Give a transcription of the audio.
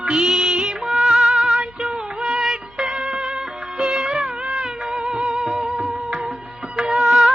ഈ മാഞ്ചുവട്ടിൽ ഇരുന്നു.